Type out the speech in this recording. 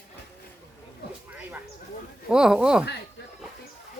โอ้โอ้